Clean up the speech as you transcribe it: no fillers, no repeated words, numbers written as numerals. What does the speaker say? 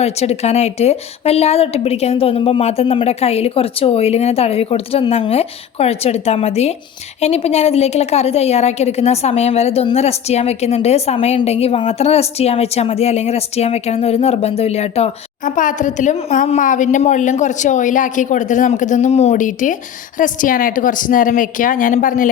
കുഴച്ചെടുക്കാനായിട്ട്. വല്ലാതെ ഒട്ടിപ്പിടിക്കാന്ന് തോന്നുമ്പോൾ മാത്രം നമ്മുടെ കയ്യിൽ കുറച്ച് ഓയിൽ ഇങ്ങനെ തടവി കൊടുത്തിട്ട് ഒന്നങ്ങ് കുഴച്ചെടുത്താൽ മതി. ഇനിയിപ്പോൾ ഞാനിതിലേക്കുള്ള കറി തയ്യാറാക്കി എടുക്കുന്ന സമയം വരെ ഇതൊന്ന് റെസ്റ്റ് ചെയ്യാൻ വെക്കുന്നുണ്ട്. സമയമുണ്ടെങ്കിൽ മാത്രം റെസ്റ്റ് ചെയ്യാൻ വെച്ചാൽ മതി, അല്ലെങ്കിൽ റെസ്റ്റ് ചെയ്യാൻ വെക്കണമെന്നൊരു നിർബന്ധമില്ല കേട്ടോ. ആ പാത്രത്തിലും ആ മാവിന്റെ മുകളിലും കുറച്ച് ഓയിലാക്കി കൊടുത്തിട്ട് നമുക്കിതൊന്ന് മൂടിയിട്ട് റെസ്റ്റ് ചെയ്യാനായിട്ട് കുറച്ച് നേരം വെക്കുക. ഞാനും പറഞ്ഞില്ലേ.